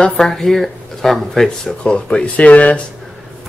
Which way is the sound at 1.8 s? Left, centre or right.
Centre.